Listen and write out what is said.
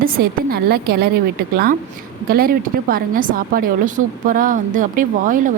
சேர்த்து நல்லா கிளறி விட்டுக்கலாம். கிளறி விட்டுட்டு பாருங்கள், சாப்பாடு எவ்வளோ சூப்பராக வந்து அப்படியே வாயில்.